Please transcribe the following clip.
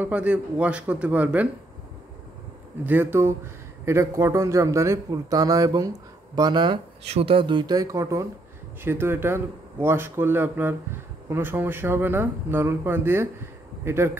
পানি দিয়ে ওয়াশ করতে পারবেন। যেহেতু এটা কটন জামদানি, টানা এবং বানা সুতা দুইটাই কটন, সেহেতু এটা ওয়াশ করলে আপনার কোনো সমস্যা হবে না। নর্মাল পানি দিয়ে এটার।